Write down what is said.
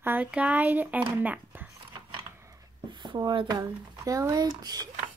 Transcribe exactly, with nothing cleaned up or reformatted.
A guide and a map for the village.